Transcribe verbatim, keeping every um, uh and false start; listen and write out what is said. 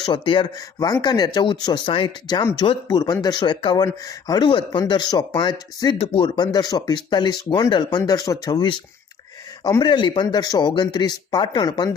તેર, વાંકાનેર ચૌદસો સાઠ, જામ જોધપુર પંદરસો એકાવન, હળવદ પંદરસો પાંચ, સિદ્ધપુર પંદરસો પિસ્તાલીસ, ગોંડલ પંદરસો છવ્વીસ, અમરેલી પંદરસો ઓગણત્રીસ, પાટણ પંદર.